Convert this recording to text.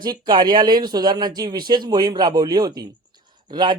कार्यालयीन सुधारणांची विशेष मोहीम राबवली होती.